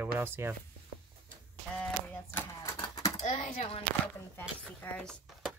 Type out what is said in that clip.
What else do you have? We also have... I don't want to open the fantasy cars.